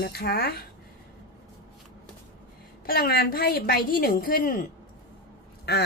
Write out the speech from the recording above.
นะคะ พลังงานไพ่ใบที่หนึ่งขึ้น